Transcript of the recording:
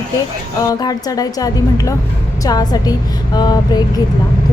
ते घाट चढायच्या आधी म्हटलं चहासाठी ब्रेक घेतला.